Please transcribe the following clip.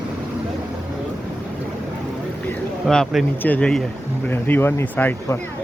હવે આપણે નીચે જઈએ રિવરની સાઈડ પર.